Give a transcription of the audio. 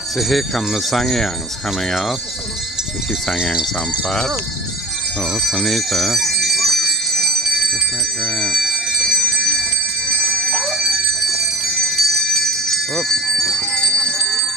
So here come the Sangyangs coming out. Niki Sangyang Sampat. Oh, Sunita. Isn't that grand? Whoop.